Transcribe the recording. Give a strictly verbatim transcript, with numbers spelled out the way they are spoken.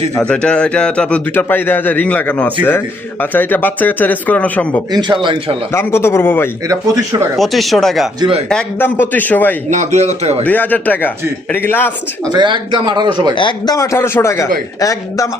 আচ্ছা, এটা এটা তারপর দুইটার পাই দেখা যায় রিং লাগানো আছে। জি, জি। আচ্ছা, এটা বাচ্চা কাচ্চা রেস করানো সম্ভব? ইনশাল্লাহ ইনশাল্লাহ। দাম কত পড়বো ভাই? এটা পঁচিশশো টাকা। পঁচিশশো টাকা। জি ভাই। একদম পঁচিশশো ভাই? না, দুই হাজার টাকা ভাই। দুই হাজার টাকা। জি। এটা কি লাস্ট? আচ্ছা, একদম আঠারোশো ভাই। একদম আঠারোশো টাকা। জি ভাই। একদম।